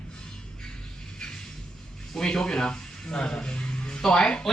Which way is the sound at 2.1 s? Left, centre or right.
Centre.